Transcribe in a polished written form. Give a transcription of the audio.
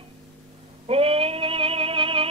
Oh.